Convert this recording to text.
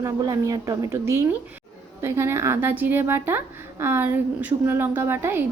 না বলে আমি আর টমেটো দিইনি। তো এখানে আদা জিরে বাটা আর শুকনো লঙ্কা বাটা এই।